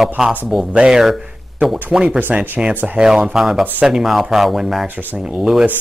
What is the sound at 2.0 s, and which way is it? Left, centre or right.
Speech, right.